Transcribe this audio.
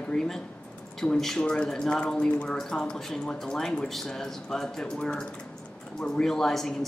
Agreement to ensure that not only we're accomplishing what the language says, but that we're realizing in